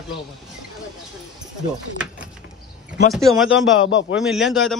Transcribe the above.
જો મસ્તી. અમારે તો બપોરે મિલે ને તો.